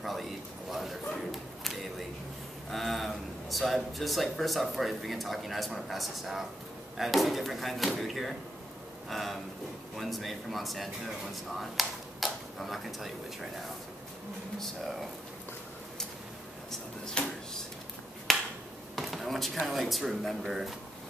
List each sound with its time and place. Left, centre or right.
0.0 s a sound: centre
2.7 s speech: centre
14.6 s speech: centre
17.0 s speech: centre
18.3 s finger snapping: centre
18.9 s speech: centre